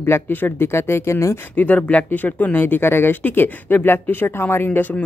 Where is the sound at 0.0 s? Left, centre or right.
Left.